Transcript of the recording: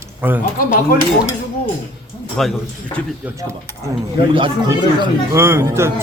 아까 막걸리 거기 주고. 봐 이거 찍어봐. 국물이 아주 걸쭉하네. 응, 진짜.